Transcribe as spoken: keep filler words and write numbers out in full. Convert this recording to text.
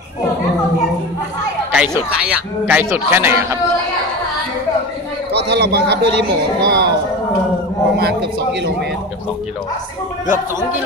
ไกลสุด ไกลอ่ะ ไกลสุดแค่ไหนอะครับ ก็ถ้าเราบังคับด้วยรีโมทก็ประมาณเกือบสองกิโลเมตร เกือบสองกิโล เกือบสองกิโล